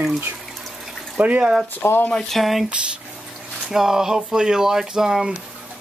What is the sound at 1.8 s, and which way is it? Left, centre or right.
Speech, left.